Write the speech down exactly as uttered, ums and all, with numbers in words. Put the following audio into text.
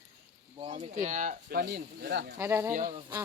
บ่มีแต่ปลานิ่นเดี๋ยวนะ ได้ได้ได้อ่ะ